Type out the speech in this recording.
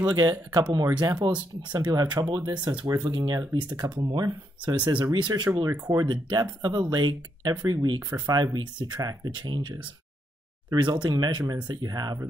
Look at a couple more examples. Some people have trouble with this, so it's worth looking at at least a couple more. So it says a researcher will record the depth of a lake every week for 5 weeks to track the changes. The resulting measurements that you have, or